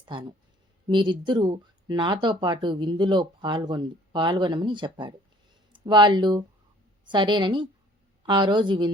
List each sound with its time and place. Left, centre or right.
0.0 s a woman's voice: centre